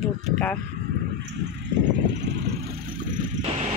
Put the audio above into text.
Budkach.